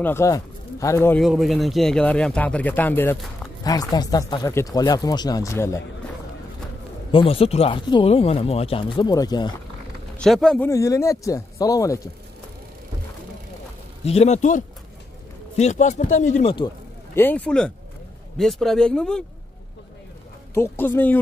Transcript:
Shunaqa xaridor yo'q bo'lgandan keyin egalari ham taqdirga tan berib, tars tars tars tashlab ketib qolyapti mashinani, jigarlar. Bo'lmasa turardi, to'g'rimi? Mana bu akamizda bor ekan. Shepam, buni yili nechi? Assalomu alaykum. 24. Texpasport ham 24. Eng fuli. Без пробег mi bu? 9000.